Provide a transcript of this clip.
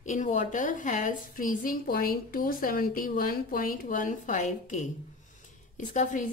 In water has freezing point 271.15 K। इसका freezing